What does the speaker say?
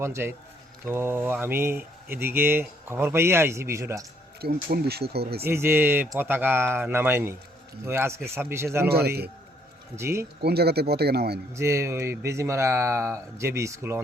পঞ্চায়েত। তো আমি এদিকে খবর পাইয়ে আইছি বিষয়টা। কোন কোন বিষয়ে খবর হয়েছে? এই যে পতাকা নামায়নি, তো আজকে 26শে জানুয়ারি। জি, কোন জায়গাতে পতাকা নামায়নি? যে ওই বেজিমারা জেবি স্কুল।